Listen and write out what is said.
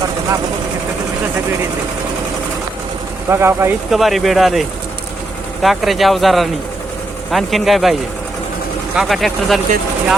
मागं बघू शकता तुम्ही कसं बेड येते. बघा का, इतकं भारी बेड आले काकऱ्याच्या अवजारांनी. आणखीन काय पाहिजे? काका ट्रॅक्टर चालते.